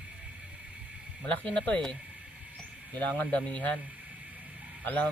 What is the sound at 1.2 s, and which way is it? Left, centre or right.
Mantra, left.